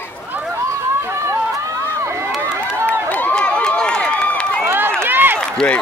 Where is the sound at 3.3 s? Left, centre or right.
Centre.